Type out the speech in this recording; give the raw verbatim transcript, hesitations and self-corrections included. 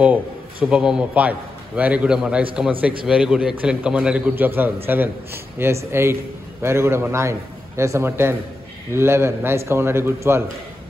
Four super అమ్మ five very good అమ్మ nice come on six very good excellent come on very good job seven seven yes eight very good అమ్మ nine yes అమ్మ ten eleven nice come on very good twelve.